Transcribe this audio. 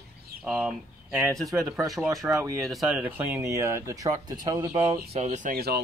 And since we had the pressure washer out, we decided to clean the truck to tow the boat. So this thing is all